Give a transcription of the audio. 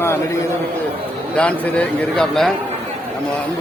நடிகர் டான்ஸரு இங்கே இருக்காப்ல நம்ம அன்பு.